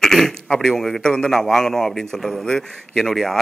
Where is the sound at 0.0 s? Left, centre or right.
Centre.